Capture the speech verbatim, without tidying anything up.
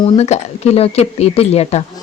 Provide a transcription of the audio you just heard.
മൂന്ന് കിലോയ്ക്ക് എത്തിയിട്ടില്ല കേട്ടോ.